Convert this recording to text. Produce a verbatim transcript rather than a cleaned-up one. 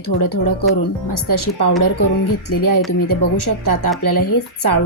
थोडं थोडं करून मस्त अशी पावडर करून घेतलेली आहे. तुम्ही इथे बघू शकता. आता आपल्याला हे चाळून.